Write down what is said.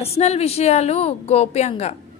Personal విషయాలు గోప్యంగా.